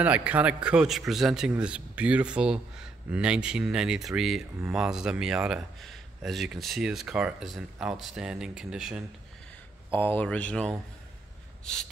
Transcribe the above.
An Iconic Coach presenting this beautiful 1993 Mazda Miata. As you can see, this car is in outstanding condition, all original.